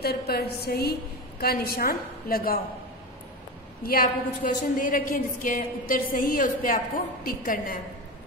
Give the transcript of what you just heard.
उत्तर पर सही का निशान लगाओ। ये आपको कुछ क्वेश्चन दे रखे हैं जिसके उत्तर सही है उस पर आपको टिक करना है।